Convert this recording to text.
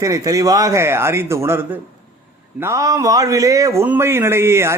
தெளிவாக அறிந்து உணர்ந்து நாம் வாழ்விலே உண்மை நிலையை.